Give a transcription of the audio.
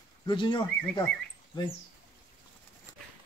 Ludinho, vem cá, vem.